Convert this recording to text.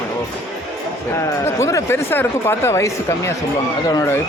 ஓ, சரி. இந்த குதிரை பெருசாக இருக்கும், பார்த்தா வயசு கம்மியாக சொல்லுவாங்க. அதனோட.